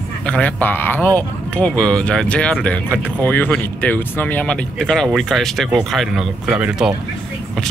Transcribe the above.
だからやっぱあの東武じゃ JR でこうやってこういう風に行って宇都宮まで行ってから折り返してこう帰るのと比べると、こっち。